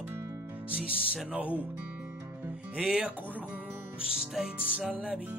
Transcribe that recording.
Sisse nohu ja kurgus täitsa läbi.